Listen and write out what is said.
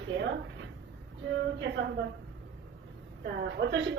할게요. 쭉 해서 한번. 자, 어떠신가요?